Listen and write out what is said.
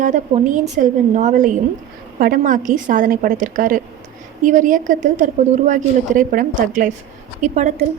பொன்னியின் செல்வன் நாவலையும் படமாக்கி சாதனை படைத்திருக்காரு. இவர் இயக்கத்தில் தற்போது உருவாகியுள்ள திரைப்படம் தக் லைஃப். இப்படத்தில்.